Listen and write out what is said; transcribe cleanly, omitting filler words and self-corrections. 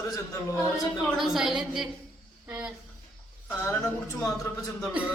ചിന്തയുള്ളൂ, വേറെ phone silent. ആനനെ കുറിച്ച് മാത്രമേ ഇപ്പൊ ചിന്തയുള്ളൂ.